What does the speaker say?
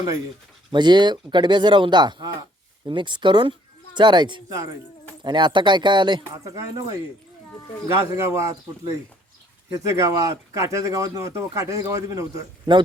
नाही. म्हणजे कडब्याचं रौंदा मिक्स करून चारायचं. चारायचं. आणि आता काय काय आलंय? आता काय ना बाई, घास गावात कुठलंही ह्याचं गावात, काट्याच्या गावात नव्हतं, काट्याच्या गावात बी नव्हतं. नव्हतं.